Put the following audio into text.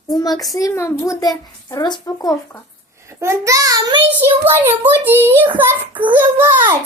У Максима буде розпаковка. Да, мы сегодня будем их открывать.